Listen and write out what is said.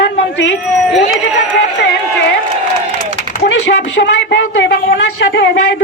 প্রধানমন্ত্রী, উনি যেটা করতেন যে উনি সব সময় বলতো এবং ওনার সাথে।